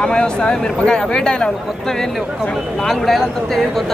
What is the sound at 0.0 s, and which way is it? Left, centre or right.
Speech, centre.